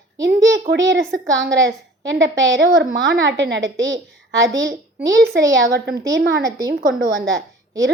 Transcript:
இந்திய குடியரசு காங்கிரஸ் என்ற பெயரில் ஒரு மாநாட்டை நடத்தி அதில் நீல் சிலையை அகற்றும் தீர்மானத்தையும் கொண்டு வந்தார்.